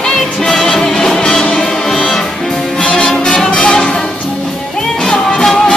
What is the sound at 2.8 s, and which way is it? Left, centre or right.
Music, left.